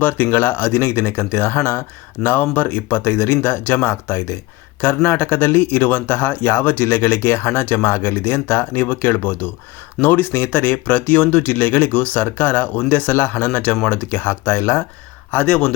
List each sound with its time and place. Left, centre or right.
0.0 s speech: left
2.2 s speech: left
15.3 s speech: left